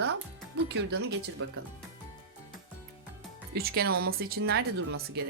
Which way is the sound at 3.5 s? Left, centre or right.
Right.